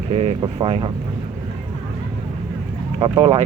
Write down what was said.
เค กดไฟครับ auto light.